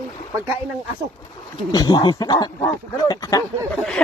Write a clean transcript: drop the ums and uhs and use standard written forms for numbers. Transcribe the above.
Pagkain ng aso. Ganun.